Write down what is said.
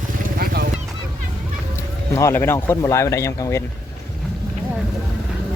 มาฮอดแล้วพี่น้อง คนบ่หลายปานใดยามกลางเว็น